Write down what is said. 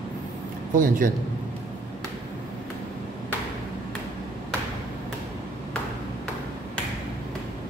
疯眼圈。